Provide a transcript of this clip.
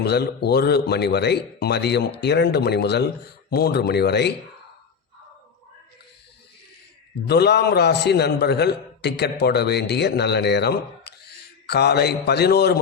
முதல் 1 மணி வரை, மதியம் 2 மணி முதல் 3 மணி வரை. துலாம் ராசி நண்பர்கள் டிக்கெட் போட வேண்டிய நல்ல நேரம் காலை 11.